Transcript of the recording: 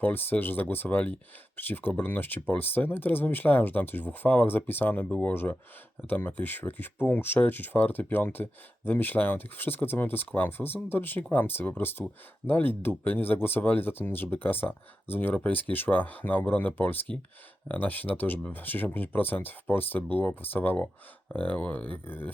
Polsce, że zagłosowali przeciwko obronności Polsce. No i teraz wymyślają, że tam coś w uchwałach zapisane było, że tam jakiś punkt trzeci, czwarty, piąty. Wymyślają tych wszystko, co mówią, to jest kłamstwo. To są notoryczni kłamcy, po prostu dali dupy, nie zagłosowali za tym, żeby kasa z Unii Europejskiej szła na obronę Polski, na to, żeby 65% w Polsce powstawało.